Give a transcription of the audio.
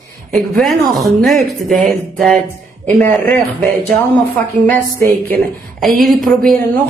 Ik ben al geneukt de hele tijd. In mijn rug, weet je. Allemaal fucking messteken. En jullie proberen nog.